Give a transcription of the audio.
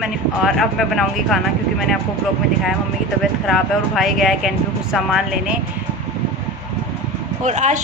और अब मैं बनाऊंगी खाना, क्योंकि मैंने आपको ब्लॉग में दिखाया मम्मी की तबीयत ख़राब है और भाई गया है कैंट पे कुछ सामान लेने। और आज।